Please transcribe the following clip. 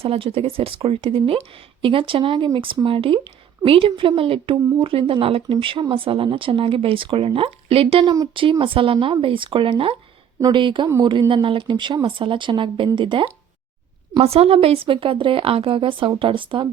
ಮಸಾಲ ಜೊತೆಗೆ ಸೇರಿಸ್ಕೊಳ್ತಿದ್ದೀನಿ. ಈಗ ಚೆನ್ನಾಗಿ ಮಿಕ್ಸ್ ಮಾಡಿ ಮೀಡಿಯಮ್ ಫ್ಲೇಮಲ್ಲಿಟ್ಟು 3ರಿಂದ 4 ನಿಮಿಷ ಮಸಾಲಾನ ಚೆನ್ನಾಗಿ ಬೇಯಿಸ್ಕೊಳ್ಳೋಣ. ಲಿಡ್ಡನ್ನು ಮುಚ್ಚಿ ಮಸಾಲಾನ ಬೇಯಿಸ್ಕೊಳ್ಳೋಣ. ನೋಡಿ, ಈಗ 3ರಿಂದ 4 ನಿಮಿಷ ಮಸಾಲ ಚೆನ್ನಾಗಿ ಬೆಂದಿದೆ. ಮಸಾಲ ಬೇಯಿಸಬೇಕಾದ್ರೆ ಆಗಾಗ ಸೌಟಾಡಿಸ್ತಾ.